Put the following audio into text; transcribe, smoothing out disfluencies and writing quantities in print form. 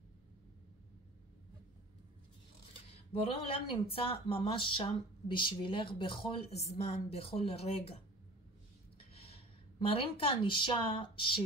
בורא עולם נמצא ממש שם בשבילך בכל זמן, בכל רגע. מראים כאן אישה.